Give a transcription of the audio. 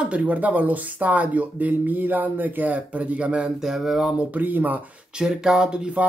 Quanto riguardava lo stadio del Milan, che praticamente avevamo prima cercato di fare.